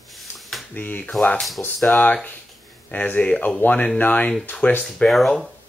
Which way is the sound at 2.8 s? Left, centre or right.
Left.